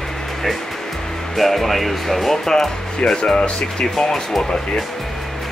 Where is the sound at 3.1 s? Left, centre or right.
Left.